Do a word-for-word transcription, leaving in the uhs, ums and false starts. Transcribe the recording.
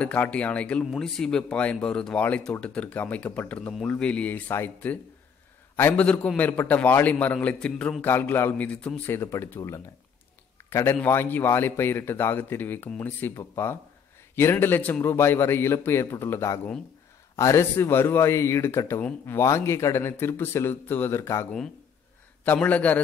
காட்டு யானைகள் முனிசிபப்பா என்பவரது வாழைத் தோட்டத்திற்கு அமைக்கப்பட்டிருந்த முள்வேலியை சாய்த்து ஐம்பதற்கும் மேற்பட்ட வாழை மரங்களை தின்றும் கால்களால் மிதித்தும் சேதப்படுத்தியுள்ளன. கடன் வாங்கி வாழை பயிரிட்டதாக தெரிவிக்கும் முனிசிபப்பா இரண்டு லட்சம் ரூபாய் வரை இழப்பு ஏற்பட்டுள்ளதாகவும் அரசு வருவாயை ஈடுகட்டவும் வாங்கிய கடனை திருப்பி செலுத்துவதற்காகவும் தமிழக அரசு.